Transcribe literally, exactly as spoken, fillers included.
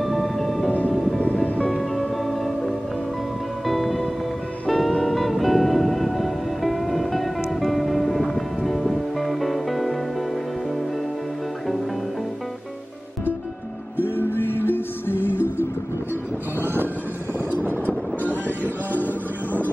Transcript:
They really think I, I love you.